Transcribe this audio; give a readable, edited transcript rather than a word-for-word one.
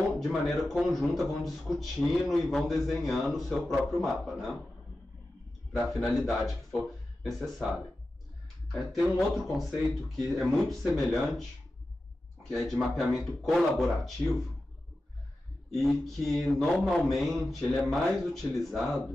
De maneira conjunta vão discutindo e vão desenhando o seu próprio mapa, né? Para a finalidade que for necessária. Tem um outro conceito que é muito semelhante, que é de mapeamento colaborativo, e que normalmente ele é mais utilizado.